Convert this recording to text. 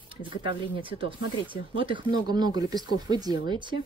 Изготовление цветов. Смотрите, вот их много-много лепестков вы делаете.